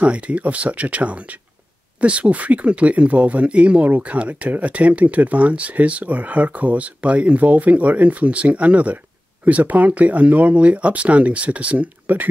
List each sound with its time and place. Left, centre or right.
0.0 s speech: right
3.8 s speech: right
4.2 s speech: right